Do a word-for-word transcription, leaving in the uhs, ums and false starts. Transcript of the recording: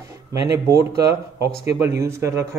मैंने बोट का aux cable use कर रखा है।